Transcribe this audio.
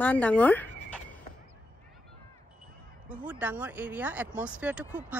ইমান ডাঙৰ, বহুত ডাঙৰ এৰিয়া, এটমছফিয়াৰটো খুব ভাল।